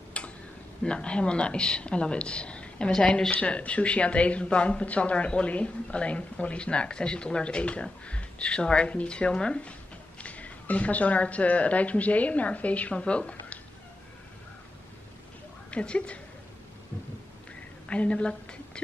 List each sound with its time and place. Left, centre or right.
0.2 s tick-tock: left
0.8 s speech: left
12.9 s speech: left
15.7 s speech: left
17.8 s speech: left